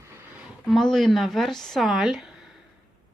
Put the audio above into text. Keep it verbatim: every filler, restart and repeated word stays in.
Малина Версаль.